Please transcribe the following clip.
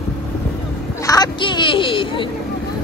Lagi.